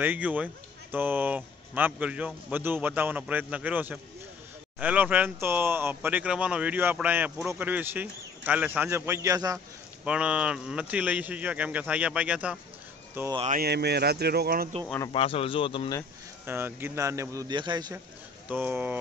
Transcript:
રહી ગયું હોય તો માફ કરજો, બધું બતાવવાનો પ્રયત્ન કર્યો છે. હેલો ફ્રેન્ડ, તો પરિક્રમાનો વિડીયો આપણે અહીંયા પૂરો કરવીએ છીએ. કાલે સાંજે પહોંચી ગયા હતા પણ નથી લઈ શક્યા, કેમ કે થાક્યા પાક્યા હતા. તો અહીંયા મેં રાત્રે રોકાણ હતું અને પાછળ જો તમને ગિરનારને બધું દેખાય છે. તો.